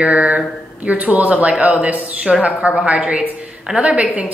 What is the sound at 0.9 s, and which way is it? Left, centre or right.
A woman's voice, right.